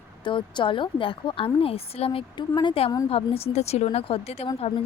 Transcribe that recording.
তো চলো দেখো, আমি না এসেছিলাম একটু, মানে তেমন ভাবনা চিন্তা ছিল না, ঘর দিয়ে তেমন ভাবনা।